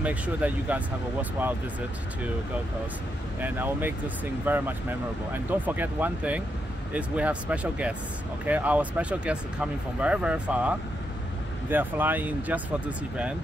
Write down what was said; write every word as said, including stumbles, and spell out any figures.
Make sure that you guys have a worthwhile visit to Gold Coast, and I will make this thing very much memorable. And don't forget one thing is we have special guests, okay? Our special guests are coming from very, very far. They are flying just for this event.